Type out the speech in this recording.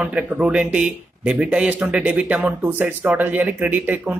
Rule ఏంటి? Debit highest ఉంటే debit amount two sides total చేయాలి, క్రెడిట్ అకౌంట్.